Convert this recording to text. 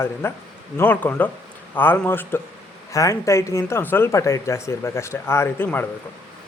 ಆದ್ದರಿಂದ ನೋಡಿಕೊಂಡು almost hand ಟೈಟ್ಗಿಂತ ಒಂದು ಸ್ವಲ್ಪ ಟೈಟ್ ಜಾಸ್ತಿ ಇರಬೇಕಷ್ಟೆ, ಆ ರೀತಿ ಮಾಡಬೇಕು.